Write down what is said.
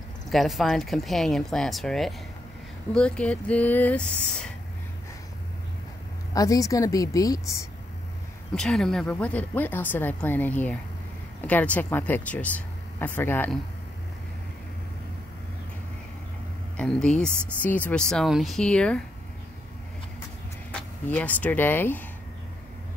Got to find companion plants for it. Look at this. Are these going to be beets? I'm trying to remember, what else did I plant in here? I got to check my pictures. I've forgotten. And these seeds were sown here yesterday.